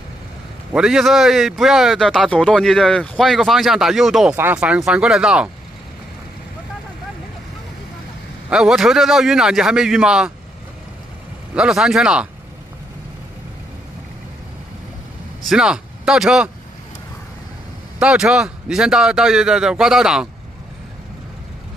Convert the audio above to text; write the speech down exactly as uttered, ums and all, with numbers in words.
我的意思，不要打左舵，你得换一个方向打右舵，反反反过来绕。哎，我头都绕晕了，你还没晕吗？绕了三圈了。行了，倒车，倒车，你先倒倒倒倒挂倒档。